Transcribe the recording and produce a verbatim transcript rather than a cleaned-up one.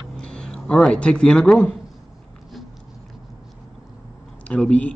All right, take the integral. It'll be